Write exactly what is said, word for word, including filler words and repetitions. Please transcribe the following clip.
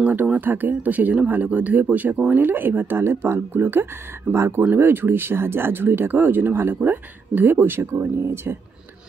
নোংরা টোংরা থাকে, তো সেই জন্য ভালো করে ধুয়ে পরিষ্কার করে নিল। এবার তাহলে পাল্পগুলোকে বার করে নেবে ওই ঝুড়ির সাহায্যে, আর ঝুড়িটাকেও ওই জন্য ভালো করে ধুয়ে পরিষ্কার করে নিয়েছে।